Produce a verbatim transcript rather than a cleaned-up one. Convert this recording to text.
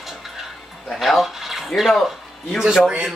The hell? You're no... You He just don't ran.